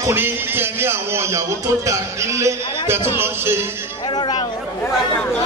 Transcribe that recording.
Ọkùnrin tí ẹ ní àwọn ìyàwó tó dà nílé tẹ̀tún lọ ṣe.